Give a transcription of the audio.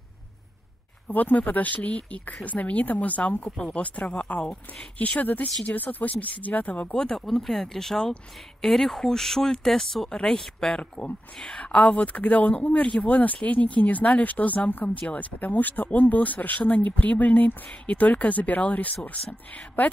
Вот мы подошли и к знаменитому замку полуострова Ау. Еще до 1989 года он принадлежал Эриху Шультесу Рейхбергу. А вот когда он умер, его наследники не знали, что с замком делать, потому что он был совершенно неприбыльный и только забирал ресурсы. Поэтому